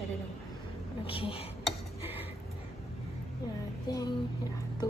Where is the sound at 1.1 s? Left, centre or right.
Centre.